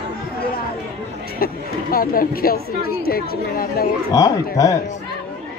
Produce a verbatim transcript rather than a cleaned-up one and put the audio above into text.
I know Kelsey just texted me, and I know it's All right, pass.